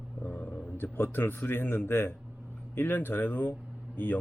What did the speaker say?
이제 버튼을 수리했는데 1년 전에도 이